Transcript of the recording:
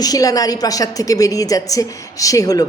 সুশীলা নারী প্রাসাদ থেকে বেরিয়ে যাচ্ছে, সে হলো।